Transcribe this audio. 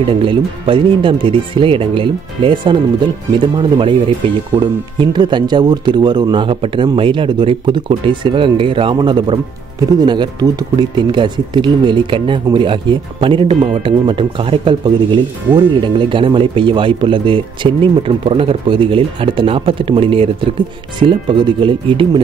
இடங்களிலும் 15ஆம் தேதி சில இடங்களிலும் லேசானது முதல் மிதமானது மழை வரை பெய்யக்கூடும். இன்று தஞ்சாவூர், திருவாரூர், நாகப்பட்டினம், மயிலாடுதுறை, புதுக்கோட்டை, சிவகங்கை, ராமநாதபுரம், விருதுநகர், தூத்துக்குடி, தென்காசி, திருநெல்வேலி, கன்னியாகுமரி ஆகிய 12 மாவட்டங்கள் மற்றும் காரைக்கால் பகுதிகளில் ஓரிரு இடங்களில் கனமழை பெய்ய வாய்ப்புள்ளது. சென்னை மற்றும் புறநகர் பகுதிகளில் அடுத்த 48 மணி நேரத்திற்கு சில பகுதிகளில் இடி.